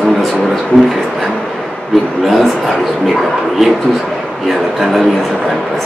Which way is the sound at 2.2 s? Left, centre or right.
Centre.